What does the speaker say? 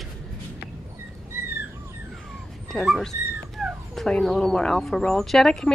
Denver's playing a little more alpha role. Jenna, come